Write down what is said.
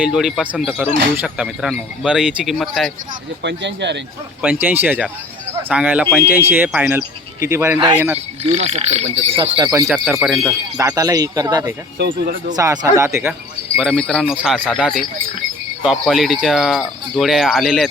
बैलजोडी पसंत करून घेऊ शकता मित्रांनो. बरं, याची किंमत काय? म्हणजे 85,000 यांची. 85,000 सांगायला 85 आहे. फायनल कितीपर्यंत येणार? देऊ ना 70-75. 70-75पर्यंत. दातालाही करदात आहे का? सौ सौ. सहा सहा दात आहे का? बरं मित्रांनो, सहा सहा दात आहे. टॉप क्वालिटीच्या जोड्या आलेल्या आहेत.